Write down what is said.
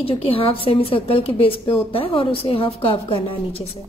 जो कि half semi circle के बेस पे होता है और उसे हाफ कर्व करना है नीचे से।